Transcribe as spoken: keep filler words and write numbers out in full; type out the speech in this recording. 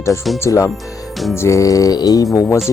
এটা শুনছিলাম যে এই মৌমাছি।